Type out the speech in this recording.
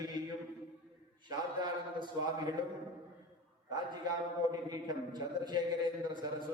சாந்தானந்த சுவாமிகளும் Kanchi Kamakoti Peetham Chandrasekharendra.